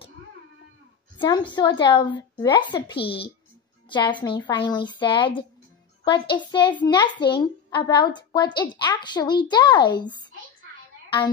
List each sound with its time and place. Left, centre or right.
1.1 s a woman's voice: centre
3.9 s a woman's voice: centre